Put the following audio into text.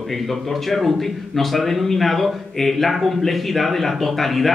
El doctor Cerruti nos ha denominado la complejidad de la totalidad.